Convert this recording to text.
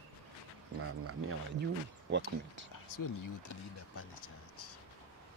Mama mia wajui workmate. Sio ni youth leader pale church.